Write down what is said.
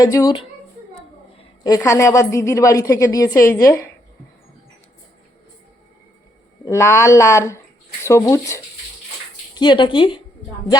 খেজুর। এখানে আবার দিদির বাড়ি থেকে দিয়েছে এই যে লাল আর সবুজ। কি এটা কি?